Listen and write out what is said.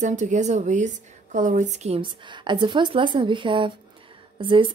Them together with colored schemes. At the first lesson we have this.